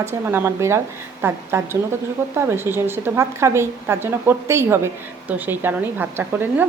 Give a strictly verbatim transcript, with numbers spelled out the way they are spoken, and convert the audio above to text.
আছে, মানে আমার বেড়াল, তার তার জন্য তো কিছু করতে হবে, সেই জন্য সে তো ভাত খাবেই, তার জন্য করতেই হবে। তো সেই কারণেই ভাতটা করে নিলাম।